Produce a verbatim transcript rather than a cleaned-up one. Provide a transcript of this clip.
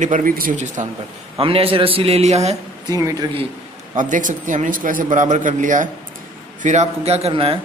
पर भी किसी ऊंचे स्थान पर। हमने ऐसे रस्सी ले लिया है तीन मीटर की, आप देख सकते हैं हमने इसको ऐसे बराबर कर लिया है। फिर आपको क्या करना है।